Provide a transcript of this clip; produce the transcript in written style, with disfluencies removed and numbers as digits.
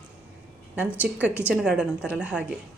ನಂದು ಚಿಕ್ಕ kitchen garden ಅಂತಾರಲ್ಲ ಹಾಗೆ.